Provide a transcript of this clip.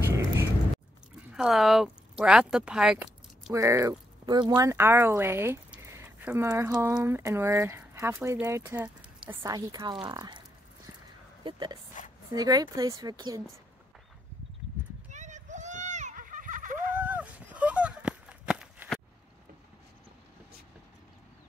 Hello, we're at the park. We're 1 hour away from our home and we're halfway there to Asahikawa. Look at this. This is a great place for kids.